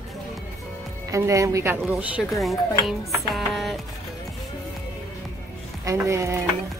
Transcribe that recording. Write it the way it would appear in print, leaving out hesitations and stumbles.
And then we got a little sugar and cream set. And then